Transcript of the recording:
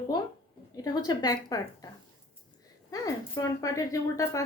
এটা হচ্ছে ব্যাক পার্টটা। হ্যাঁ, ফ্রন্ট পার্টের যে উল্টা পাশ।